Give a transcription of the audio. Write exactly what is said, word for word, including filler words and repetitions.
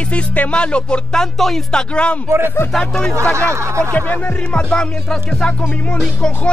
Hiciste malo por tanto Instagram. Por eso tanto Instagram, porque viene rimas van mientras que saco mi money con.